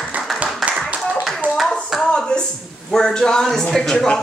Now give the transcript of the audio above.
I hope you all saw this where John is pictured on.